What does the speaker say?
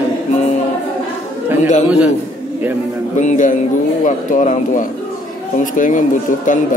Mengganggu. Ya, mengganggu. Mengganggu waktu orang tua. Homeschooling membutuhkan.